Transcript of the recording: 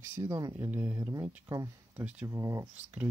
Оксидом или герметиком, то есть его вскрыть.